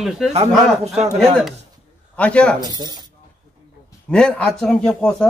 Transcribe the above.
Hammani xursand Endi qilamiz. Aka, men achchig'im kelib qolsa.